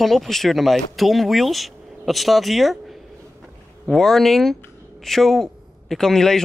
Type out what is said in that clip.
Gewoon opgestuurd naar mij. Ton Wheels. Wat staat hier? Warning. Show. Ik kan niet lezen.